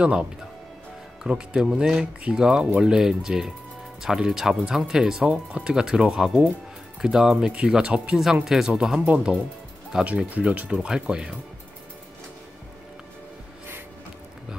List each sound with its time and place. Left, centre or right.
0.0 s speech: centre